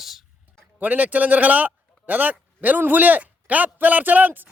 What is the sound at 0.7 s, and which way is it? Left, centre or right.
Speech, centre.